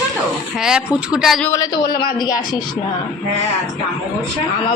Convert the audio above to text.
হ্যাঁ, পুচকুটা আসবে বলে তো বললাম আজকে আসিস না। হ্যাঁ, আজকে অমাবস্যা।